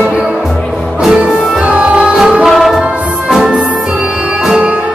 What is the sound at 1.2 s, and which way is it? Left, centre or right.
Music, centre.